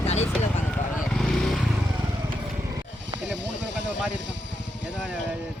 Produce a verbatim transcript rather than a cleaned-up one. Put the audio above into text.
கடைசியில் உட்காந்துருப்பாங்க. இல்லை, மூணு பேர் உட்காந்து ஒரு மாதிரி இருக்கும். ஏதோ.